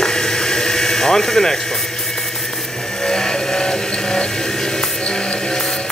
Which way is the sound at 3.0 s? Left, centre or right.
Centre.